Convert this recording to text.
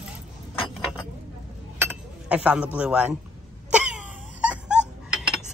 I found the blue one.